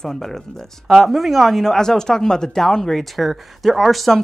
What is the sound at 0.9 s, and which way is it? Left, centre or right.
Speech, centre.